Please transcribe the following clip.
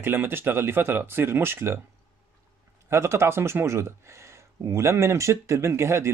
لكن لما تشتغل لفترة تصير المشكلة، هذا القطعة أصلا مش موجودة. ولما مشت البندقه هذه.